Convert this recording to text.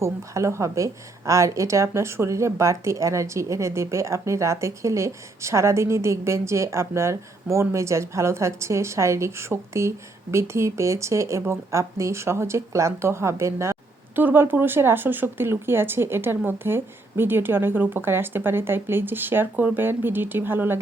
ঘুম ভালো হবে আর এটা আপনার শরীরে বাড়তি এনার্জি এনে দেবে। আপনি রাতে খেলে সারাদিনই দেখবেন যে আপনার মন মেজাজ ভালো থাকছে, শারীরিক শক্তি বৃদ্ধি পেয়েছে এবং আপনি সহজে ক্লান্ত হবেন না। দুর্বল পুরুষের আসল শক্তি লুকিয়ে আছে এটার মধ্যে। ভিডিওটি অনেকের উপকারে আসতে পারে, তাই প্লিজ শেয়ার করবেন। ভিডিওটি ভালো লাগলে।